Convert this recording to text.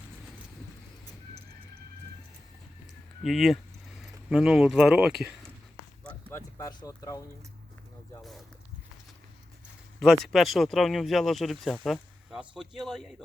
Її минуло 2 роки. 21 травня вона взяла опит. 21 травня взяла жеребця, так? Раз хотіла, я й.